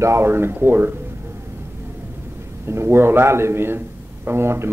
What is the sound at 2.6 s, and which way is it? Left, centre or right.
A man's voice, right.